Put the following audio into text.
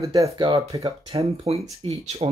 The Death Guard pick up 10 points each on